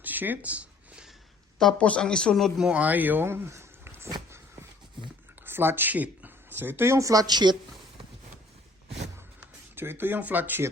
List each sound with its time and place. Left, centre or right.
0.0 s a sound: right
1.5 s speech: centre
2.6 s speech: centre
5.5 s speech: right
9.7 s speech: right